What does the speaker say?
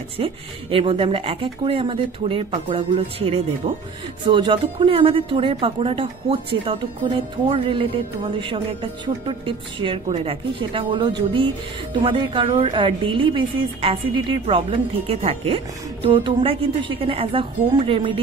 গেছে। এর মধ্যে আমরা এক এক করে আমাদের থোড়ের পাকোড়াগুলো ছেড়ে দেব। সো যতক্ষণে আমাদের থোড়ের পাকোড়াটা হচ্ছে ততক্ষণে থোর রিলেটেড তোমাদের সঙ্গে একটা ছোট্ট টিপস শেয়ার করে রাখি। সেটা হলো, যদি তোমাদের কারোর ডেইলি বেসিস অ্যাসিডিটির প্রবলেম থেকে থাকে, তো তোমরা কিন্তু সেখানে as a home remedy